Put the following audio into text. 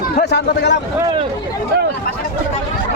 স্নান করতে গেলাম।